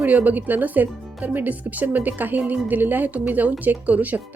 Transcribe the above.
Video बघितला नसेल तर मी डिस्क्रिप्शनमध्ये काही लिंक दिलेले आहे, तुम्ही जाऊन चेक करू शकता.